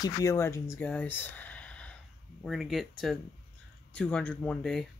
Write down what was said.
Keep being legends, guys. We're going to get to 200 one day.